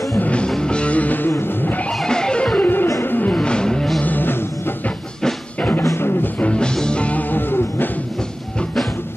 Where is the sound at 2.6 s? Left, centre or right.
Left.